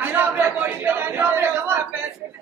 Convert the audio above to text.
Body पे ध्यान।